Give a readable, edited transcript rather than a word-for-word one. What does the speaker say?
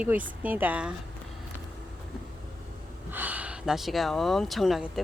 있습니다. 날씨가 엄청나게 뜨.